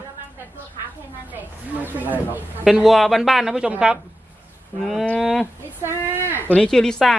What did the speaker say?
ระวังแต่ตัวขาวแค่นั้นแหละ ไม่เป็นไรหรอก เป็นวัวบ้านๆนะผู้ชมครับ ลิซ่า ตัวนี้ชื่อลิซ่า